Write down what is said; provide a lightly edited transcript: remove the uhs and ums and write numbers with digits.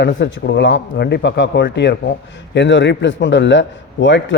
அனுசரித்து கொடுக்கலாம். வண்டி பக்கா குவாலிட்டியாக இருக்கும். எந்த ஒரு ரீப்ளேஸ்மெண்ட்டும் இல்லை. ஒயிட்.